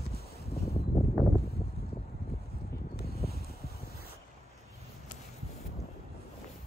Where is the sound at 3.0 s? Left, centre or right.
Left.